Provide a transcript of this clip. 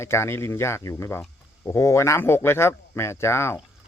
ไอการนี้ลินยากอยู่ไม่เบา โอ้โหน้ำหกเลยครับ แม่เจ้า